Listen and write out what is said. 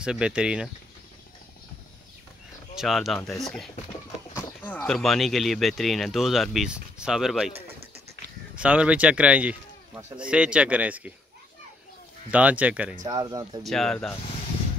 से बेहतरीन है। चार दांत है इसके, कुर्बानी के लिए बेहतरीन है। 2020। साबिर भाई, साबिर भाई चेक कराएं जी, से चेक करें इसकी, दांत चेक करें। चार दांत है। चार दांत।